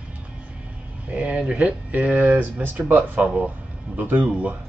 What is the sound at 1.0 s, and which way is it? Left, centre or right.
Speech, right.